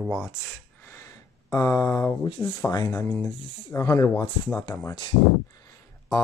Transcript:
Watts, which is fine. I mean, 100 watts is not that much.